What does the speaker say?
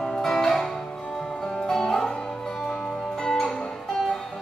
(no speech)